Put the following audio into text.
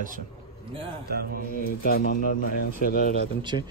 Üçün. Dərmanlar müəyyən şeylər elədim ki,